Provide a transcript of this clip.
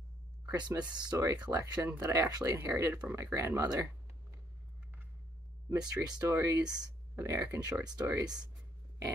Christmas story collection that I actually inherited from my grandmother. Mystery stories, American short stories,